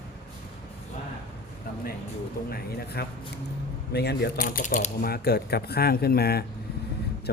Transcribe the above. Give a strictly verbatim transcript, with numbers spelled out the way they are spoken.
ว่าตำแหน่งอยู่ตรงไหนนะครับ ไม่งั้นเดี๋ยวตอนประกอบออกมาเกิดกลับข้างขึ้นมา